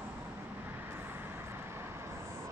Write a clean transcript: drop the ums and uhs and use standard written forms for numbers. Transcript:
(no speech)